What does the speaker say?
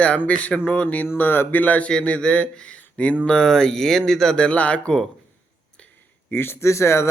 ಆಂಬಿಷನ್ನು, ನಿನ್ನ ಅಭಿಲಾಷೆ ಏನಿದೆ, ನಿನ್ನ ಏನಿದೆ ಅದೆಲ್ಲ ಹಾಕು. ಇಷ್ಟು ದಿವಸ.